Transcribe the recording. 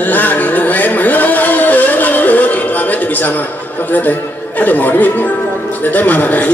Nah, gitu we mah. Gitu we teu bisa mah. Sok teh. Ada mau duit. Teh mah.